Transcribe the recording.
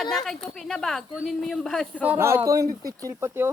Nakay kupi na ba? Kunin mo yung baso. Bakit ko yung pitchil pati oh.